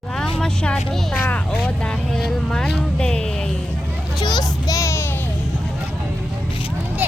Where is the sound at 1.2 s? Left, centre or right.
Left.